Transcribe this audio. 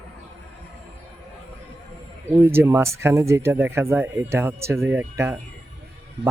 ওই যে মাঝখানে যেটা দেখা যায় এটা হচ্ছে যে একটা।